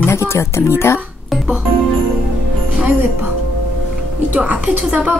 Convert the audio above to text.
만나게 되었답니다. 예뻐. 아이고 예뻐. 이쪽 앞에 쳐다봐.